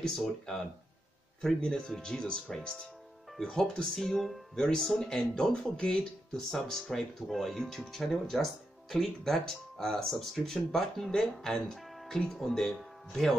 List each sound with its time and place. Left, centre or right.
0.0 s speech: centre
1.6 s speech: left
4.0 s speech: centre
4.6 s speech: centre
6.5 s speech: centre
10.0 s speech: centre